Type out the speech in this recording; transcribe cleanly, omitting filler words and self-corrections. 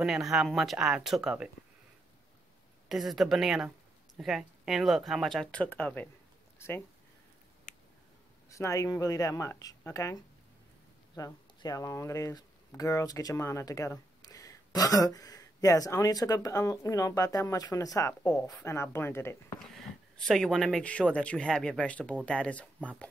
Banana, how much I took of it. This is the banana, okay? And look how much I took of it. See? It's not even really that much, okay? So, see how long it is? Girls, get your mind together. But, yes, I only took, about that much from the top off, and I blended it. So you want to make sure that you have your vegetable. That is my point.